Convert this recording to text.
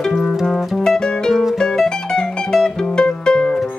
(no speech)